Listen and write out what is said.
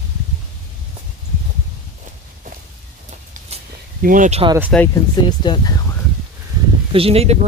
You want to try to stay consistent because you need the